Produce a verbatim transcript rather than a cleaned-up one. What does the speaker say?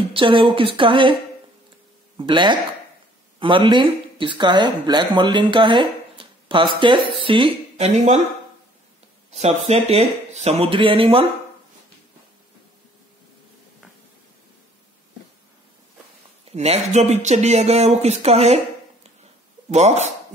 Picture है वो किसका है? Black Merlin. किसका है? ब्लैक मर्लिन का है। फास्टेस्ट सी एनिमल, सबसे तेज समुद्री एनिमल। नेक्स्ट जो पिक्चर दिया गया है वो किसका है? बॉक्स।